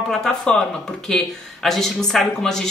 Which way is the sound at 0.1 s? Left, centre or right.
Centre.